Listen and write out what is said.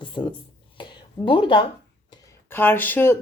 Haklısınız. Burada karşı.